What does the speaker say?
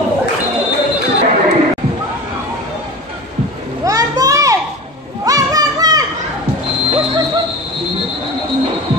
Run, boys! Run, run, run! Push, push, push!